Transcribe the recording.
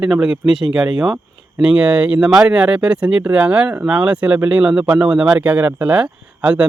நம்மளுக்கு ஃபினிஷிங் கிடைக்கும். நீங்கள் இந்த மாதிரி நிறைய பேர் செஞ்சிட்ருக்காங்க. நாங்களும் சில பில்டிங்கில் வந்து பண்ணுவோம் இந்த மாதிரி கேட்குற இடத்துல. அதுக்கு.